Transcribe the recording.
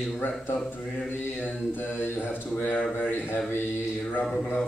Wrapped up really, and you have to wear very heavy rubber gloves.